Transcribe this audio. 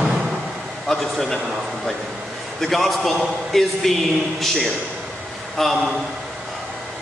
I'll just turn that one off completely. The gospel is being shared.